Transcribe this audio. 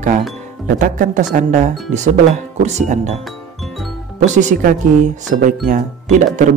Maka letakkan tas Anda di sebelah kursi Anda. Posisi kaki sebaiknya tidak.